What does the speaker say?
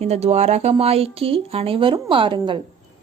இந்த துவாரகமாயிக்கு அனைவரும் வாருங்கள்.